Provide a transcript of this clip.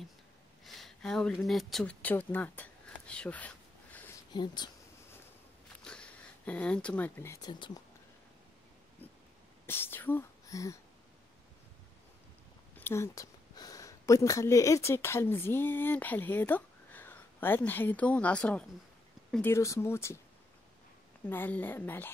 ها هو البنات توت توت ناض. شوف أنتم البنات، أنتم شفتوا، أنتم بغيت نخليه غير تيكحل مزيان بحال هذا، وعاد نحيدو ونعصرو نديرو سموتي مع.